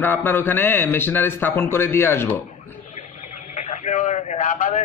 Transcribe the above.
আপনার ওখানে মেশিনারি স্থাপন করে দিয়ে আসবো। আপনি।